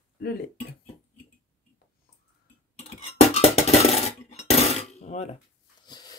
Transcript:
Le lait. Voilà.